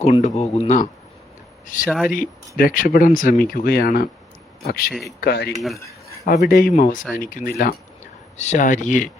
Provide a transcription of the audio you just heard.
കൊണ്ടുപോകുന്ന ശാരി രക്ഷപ്പെടാൻ ശ്രമിക്കുകയാണ്. പക്ഷേ കാര്യങ്ങൾ അവിടെയും അവസാനിക്കുന്നില്ല. ശാരിയെ